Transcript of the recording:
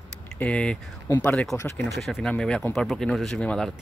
Un par de cosas que no sé si al final me voy a comprar porque no sé si me va a dar.